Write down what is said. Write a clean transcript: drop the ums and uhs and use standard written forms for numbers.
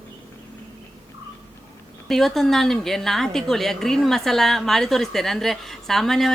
ಇವತ್ತೊಂದು ನಾನು ನಿಮಗೆ ನಾಟಿ ಕೋಳಿಯ ಗ್ರೀನ್ ಮಸಾಲ ಮಾಡಿ ತೋರಿಸ್ತೇನೆ. ಅಂದರೆ ಸಾಮಾನ್ಯವಾಗಿ.